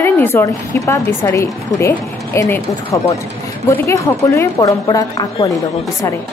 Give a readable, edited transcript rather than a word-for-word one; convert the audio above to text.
নিজৰ শিপা বিচাৰি ফুৰে এনে উৎসৱত। গতিকে সকলোৱে পৰম্পৰাক আঁকোৱালি ল'ব বিচাৰে।